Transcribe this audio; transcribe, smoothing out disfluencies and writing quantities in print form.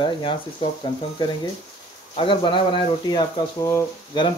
यहाँ से इसको आप कंफर्म करेंगे। अगर बना बनाया रोटी है आपका, उसको गर्म।